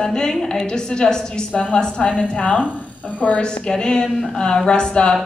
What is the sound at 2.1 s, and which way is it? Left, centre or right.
Speech, left.